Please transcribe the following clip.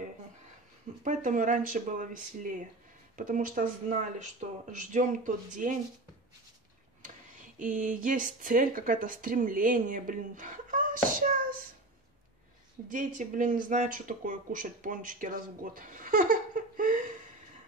Поэтому раньше было веселее, потому что знали, что ждем тот день, и есть цель, какое-то стремление, блин. А сейчас дети, блин, не знают, что такое кушать пончики раз в год.